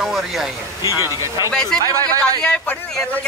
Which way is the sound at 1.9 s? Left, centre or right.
Right.